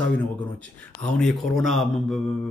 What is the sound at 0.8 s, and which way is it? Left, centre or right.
Speech, centre.